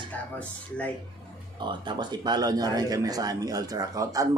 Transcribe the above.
Tapos like. Oh, tapos i-follow nyo rin kami sa aming alter account at